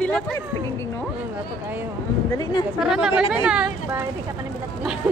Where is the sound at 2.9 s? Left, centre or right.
Centre.